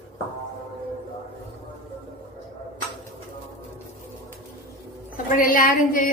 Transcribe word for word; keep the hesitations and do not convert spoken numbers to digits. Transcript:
അപ്പോഴെല്ലാവരും.